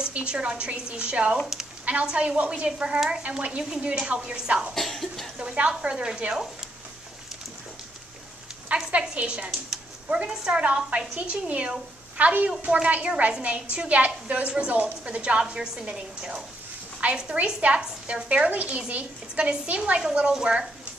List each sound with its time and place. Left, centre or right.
0.1 s a woman's voice: right
4.7 s a sound: centre
5.4 s a woman's voice: right
8.7 s a woman's voice: right
20.0 s a woman's voice: centre